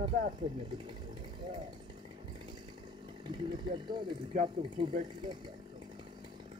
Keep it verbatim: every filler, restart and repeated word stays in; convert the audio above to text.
Dachem nie by to. Tak. By się nie pierdoli, by ciapnął czubek i dobra.